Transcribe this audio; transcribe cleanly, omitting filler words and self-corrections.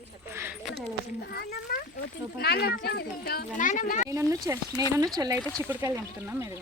నేనున్న చెల్లి అయితే చిక్కుడుకాయలు తెంపుతున్నాం. ఇది.